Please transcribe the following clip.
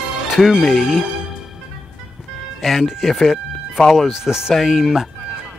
to me, and if it follows the same